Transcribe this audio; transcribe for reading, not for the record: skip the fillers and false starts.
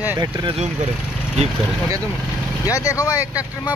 Tractor ने zoom करे, ईब करे। हो गया तुम। यह देखो भाई, एक ट्रैक्टर में।